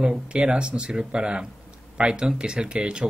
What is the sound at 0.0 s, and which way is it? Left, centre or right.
Speech, centre.